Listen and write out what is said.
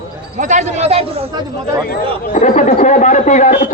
తిరుపతి శివభారతి గారు.